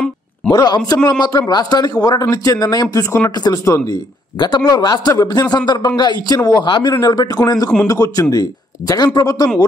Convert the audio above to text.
మరో అంశంలో మాత్రం రాష్ట్రానికి ఊరటనిచ్చే నిర్ణయం తీసుకున్నట్లు తెలుస్తోంది. గతంలో రాష్ట్ర విభజన సందర్భంగా ఇచ్చిన ఓ హామీని నిలబెట్టుకునేందుకు ముందుకొచ్చింది. జగన్ ప్రభుత్వం.